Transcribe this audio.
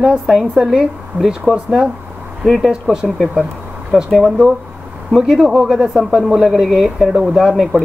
ಸೈನ್ಸಲ್ಲಿ bridge ಕೋರ್ಸ್ನ pre test question paper. ಪ್ರಶ್ನೆ 1, ಮುಗಿದು ಹೋಗದ ಸಂಪನ್ಮೂಲಗಳಿಗೆ ಎರಡು ಉದಾಹರಣೆ ಕೊಡಿ.